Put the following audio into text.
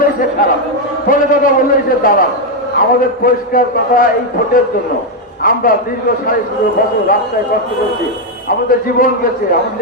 সে খারাপ, ফোনে কথা বললেই সে দালাল। আমাদের পরিষ্কার কথা, এই ভোটের জন্য আমরা দীর্ঘ 17.5 বছর রাস্তায় কষ্ট করছি, আমাদের জীবন গেছে, আমাদের।